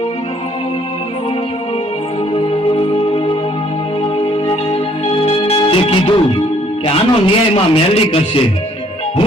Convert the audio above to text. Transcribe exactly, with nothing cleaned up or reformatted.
તે કીધું કે આનો ન્યાયમાં મેલડી કરશે.